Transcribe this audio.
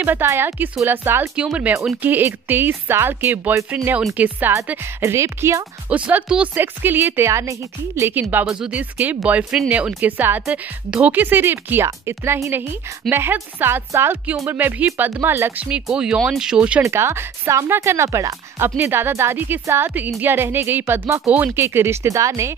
बताया कि 16 साल की उम्र में उनके एक 23 साल के बॉयफ्रेंड ने उनके साथ रेप किया। उस वक्त वो सेक्स के लिए तैयार नहीं थी, लेकिन बावजूद इसके बॉयफ्रेंड ने उनके साथ धोखे से रेप किया। इतना ही नहीं, महज 7 साल की उम्र में भी पद्मा लक्ष्मी को यौन शोषण का सामना करना पड़ा। अपने दादा दादी के साथ इंडिया रहने गई पद्मा को उनके एक रिश्तेदार ने